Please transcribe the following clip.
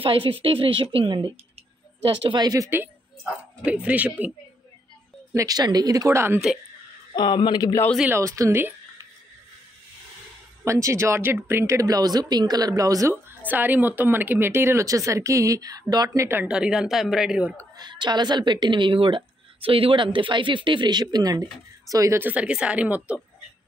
550 free shipping అండి. Just 550 free shipping. Next అండి, ఇది కూడా అంతే. మనకి బ్లౌజ్ ఇలా వస్తుంది. మంచి georgette printed blouse, pink colour blouse. Sari మొత్తం మనకి మెటీరియల్ వచ్చేసరికి డాట్ నెట్ అంటారు. ఇదంతా ఎంబ్రాయిడరీ వర్క్, చాలాసార్లు పెట్టినవి ఇవి కూడా. సో ఇది కూడా అంతే, 550 ఫ్రీ షిప్పింగ్ అండి. సో ఇది వచ్చేసరికి శారీ మొత్తం.